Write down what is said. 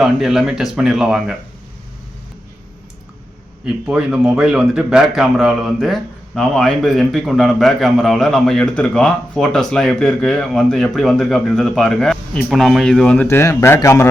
And எல்லாமே test பண்ணிடலாம் வாங்க. இப்போது இந்த மொபைல் வந்துட்டு பேக் கேமராவில் வந்து நாம் 50 எம்பிக்கு உண்டான பேக் கேமராவில் நம்ம எடுத்திருக்கோம். ஃபோட்டோஸ்லாம் எப்படி இருக்குது, வந்து எப்படி வந்திருக்கு அப்படின்றத பாருங்கள். இப்போ நம்ம இது வந்துட்டு பேக் கேமரா.